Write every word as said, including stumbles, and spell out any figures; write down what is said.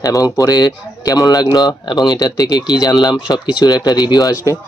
এবং পরে কেমন লাগলো এবং এটার থেকে কি জানলাম, সব কিছুর একটা রিভিউ আসবে।